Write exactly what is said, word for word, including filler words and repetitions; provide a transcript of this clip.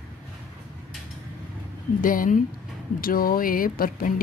Then draw a perpendicular.